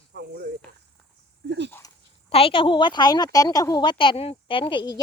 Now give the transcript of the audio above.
ไถก็ฮู้ว่าไถเนาะแตนก็ฮู้ว่าแตนแตนก็อีก